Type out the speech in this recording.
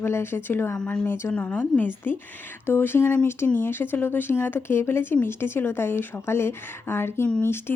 বেলা এসেছিলো আমার মেজো ননদ মেজদি, তো সিঙ্গারা মিষ্টি নিয়ে এসেছিলো। তো সিঙ্গারা তো খেয়ে ফেলেছি, মিষ্টি ছিল, তাই সকালে আর কি মিষ্টি।